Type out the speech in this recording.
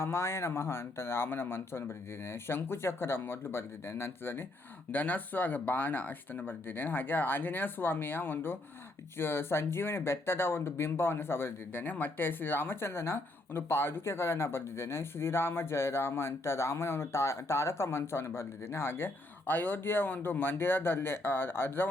ರಾಮಾಯ ನಮಃ ಅಂತ ರಾಮನ ಮಂತ್ರವನ್ನು ಬರೆದಿದ್ದೇನೆ. ಶಂಕುಚಕ್ರ ಮೊದಲು ಬರೆದಿದ್ದೇನೆ. ನಂತರದಲ್ಲಿ ಧನಸ್ಸು ಹಾಗೆ ಬಾಣ ಅಷ್ಟನ್ನು ಬರೆದಿದ್ದೇನೆ. ಹಾಗೆ ಆಂಜನೇಯ ಸ್ವಾಮಿಯ ಒಂದು ಸಂಜೀವನಿ ಬೆಟ್ಟದ ಒಂದು ಬಿಂಬವನ್ನು ಸಹ ಬರೆದಿದ್ದೇನೆ. ಮತ್ತು ಶ್ರೀರಾಮಚಂದ್ರನ ಒಂದು ಪಾದುಕೆಗಳನ್ನು ಬರೆದಿದ್ದೇನೆ. ಶ್ರೀರಾಮ ಜಯರಾಮ ಅಂತ ರಾಮನ ಒಂದು ತಾರಕ ಮಂತ್ರವನ್ನು ಬರೆದಿದ್ದೇನೆ. ಹಾಗೆ ಅಯೋಧ್ಯೆಯ ಒಂದು ಮಂದಿರದಲ್ಲಿ ಅದರ.